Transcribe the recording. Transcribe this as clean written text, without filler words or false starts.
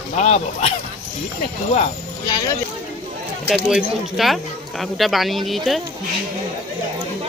বাবা, এটা দই ফুচকা কাকুটা বানিয়ে দিয়েছে।